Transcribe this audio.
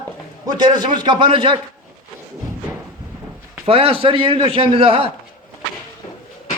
Bu terasımız kapanacak. Fayansları yeni döşendi daha.